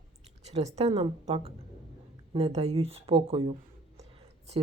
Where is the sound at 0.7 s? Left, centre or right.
Right.